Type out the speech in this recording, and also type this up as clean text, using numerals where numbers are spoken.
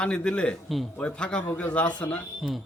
পানি দিলে ওই ফাঁকা ফাঁকা যা আছে না।